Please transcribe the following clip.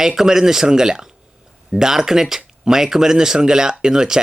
മയക്കുമരുന്ന് ശൃംഖല, dark net മയക്കുമരുന്ന് ശൃംഖല എന്ന് വെച്ചാൽ.